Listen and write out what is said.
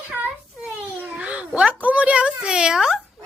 하우스예요. 와, 꼬물이 하우스예요?